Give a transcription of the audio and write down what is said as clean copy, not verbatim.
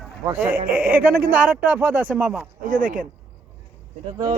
এখানে কিন্তু আরেকটা পদ আছে মামা, এই যে দেখেন। এটা তো।